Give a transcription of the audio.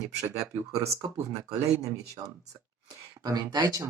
Nie przegapił horoskopów na kolejne miesiące. Pamiętajcie.